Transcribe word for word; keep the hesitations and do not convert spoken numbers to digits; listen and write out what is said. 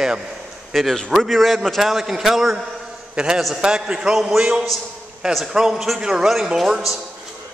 It is ruby red metallic in color. It has the factory chrome wheels, has the chrome tubular running boards.